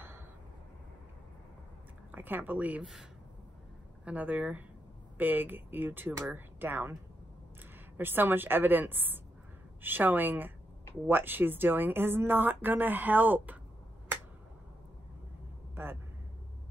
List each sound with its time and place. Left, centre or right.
2.1 s speech: right
2.8 s speech: centre
4.0 s speech: right
8.0 s speech: right
15.7 s vehicle: right